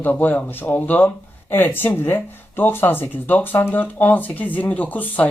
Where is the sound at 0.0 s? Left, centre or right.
Left.